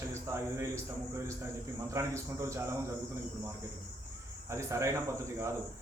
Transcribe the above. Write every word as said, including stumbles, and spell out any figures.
ఇస్తా, ఐదు వేలు ఇస్తా, ముప్పై వేలు ఇస్తా అని చెప్పి మంత్రాన్ని తీసుకుంటూ చాలా మంది జరుగుతుంది ఇప్పుడు మార్కెట్లో. అది సరైన పద్ధతి కాదు.